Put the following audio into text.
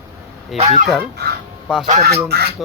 এই বিকাল 5টা পর্যন্ত।